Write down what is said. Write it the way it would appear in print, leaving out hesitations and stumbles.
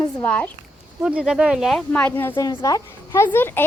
Var. Burada da böyle maydanozlarımız var. Hazır.